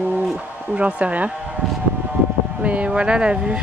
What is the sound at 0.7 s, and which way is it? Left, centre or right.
Speech, right.